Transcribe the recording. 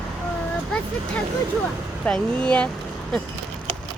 버스 타고 좋아. 빵이야.